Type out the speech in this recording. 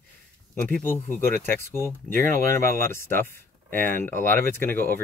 When people who go to tech school, you're going to learn about a lot of stuff, and a lot of it's going to go over